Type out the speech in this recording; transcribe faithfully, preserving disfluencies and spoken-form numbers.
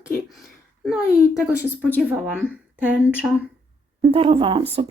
No i tego się spodziewałam. Tęcza. Darowałam sobie.